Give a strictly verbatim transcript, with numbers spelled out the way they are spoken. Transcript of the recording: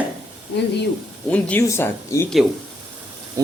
ઊંધિયું. ઊંધિયું શાક ઈ કેવું?